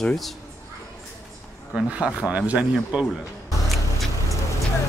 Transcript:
Zoiets. Kan je nagaan. En we zijn hier in Polen.